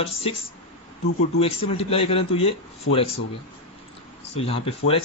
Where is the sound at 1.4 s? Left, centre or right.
Centre.